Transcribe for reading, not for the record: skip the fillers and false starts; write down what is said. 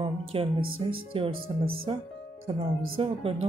Gelmesini istiyorsanız kanalımıza abone.